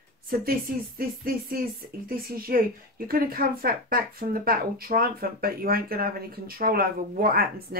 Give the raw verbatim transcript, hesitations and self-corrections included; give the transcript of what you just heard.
So this is this this is this is you. You're gonna come back from the battle triumphant, but you ain't gonna have any control over what happens next.